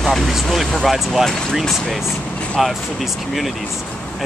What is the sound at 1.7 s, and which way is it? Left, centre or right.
Speech, centre.